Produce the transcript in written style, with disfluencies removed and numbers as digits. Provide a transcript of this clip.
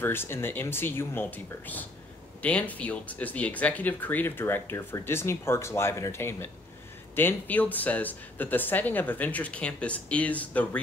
In the MCU multiverse. Dan Fields is the executive creative director for Disney Parks Live Entertainment. Dan Fields says that the setting of Avengers Campus is the real